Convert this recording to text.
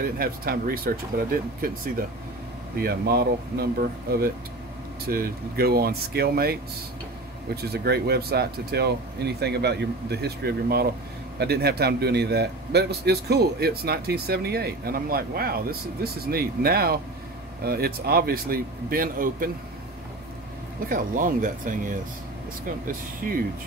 Didn't have time to research it, but I couldn't see the model number of it to go on ScaleMates, which is a great website to tell anything about the history of your model. I didn't have time to do any of that, but it's cool. It's 1978, and I'm like, wow, this is neat. Now it's obviously been open. Look how long that thing is. It's huge.